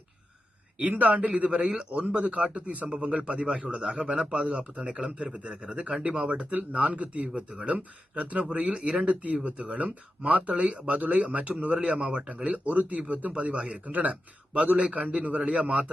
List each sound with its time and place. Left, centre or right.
0.8 s speech: right
1.5 s speech: right
2.9 s a man's voice: right
7.7 s speech: right